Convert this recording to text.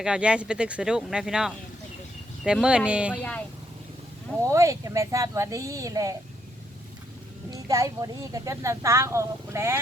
ก็ยายสิไปตึกสะดุ้งนะพี่น้อง แต่เมื่อนี้ โอ้ยจะแม่ชาติว่าดีแหละ ดีใจบ่ดีก็จนน้ำตาออกแล้